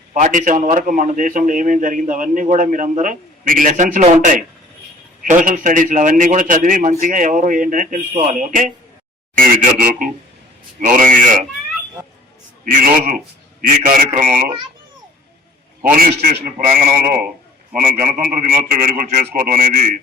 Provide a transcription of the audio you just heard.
47 వరకు మన దేశంలో ఏమేమి జరిగిందో అవన్నీ కూడా మీరందరూ మీకు లెసన్స్లో ఉంటాయి, సోషల్ స్టడీస్లో అవన్నీ కూడా చదివి మంచిగా ఎవరు ఏంటని తెలుసుకోవాలి. ఓకే. విద్యార్థులకు గౌరవనీయ ఈ రోజు ఈ కార్యక్రమంలో పోలీస్ స్టేషన్ ప్రాంగణంలో మనం గణతంత్ర దినోత్సవ వేడుకలు చేసుకోవడం అనేది.